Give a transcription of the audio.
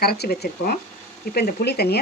கரைச்சி வச்சுருக்கோம். இப்போ இந்த புளி தண்ணியை